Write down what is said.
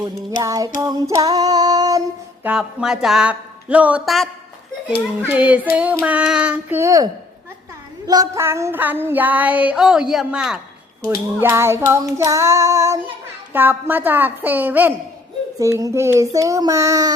คุณยายของฉัน กลับมาจากโลตัส สิ่งที่ซื้อมาคือ รถถังคันใหญ่ โอ้เยี่ยมมาก คุณยายของฉัน กลับมาจากเซเว่น สิ่งที่ซื้อมา